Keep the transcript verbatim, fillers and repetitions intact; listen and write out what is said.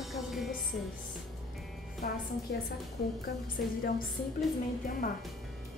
Na casa de vocês. Façam que essa cuca vocês irão simplesmente amar.